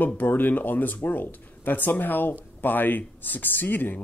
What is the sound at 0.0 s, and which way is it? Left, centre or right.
Speech, left.